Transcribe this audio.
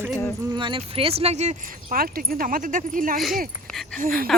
মানে ফ্রেশ লাগছে পার্কটা, কিন্তু আমাদের দেখো কি লাগছে।